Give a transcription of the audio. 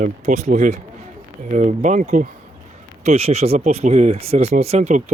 Послуги банку, точніше за послуги сервісного центру.